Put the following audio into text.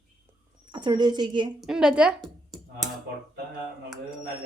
അച്ഛനോട് ചോദിച്ചേക്കേ. ഉണ്ടച്ചാ? ആ പൊട്ട നമ്മള് നല്ല.